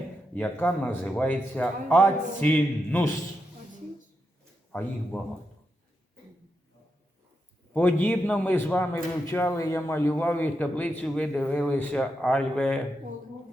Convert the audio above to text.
Яка називається ацинус. А їх багато. Подібно ми з вами вивчали, я малював і таблицю, ви дивилися альве.